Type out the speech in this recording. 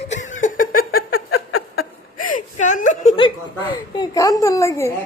কান্দন লাগে।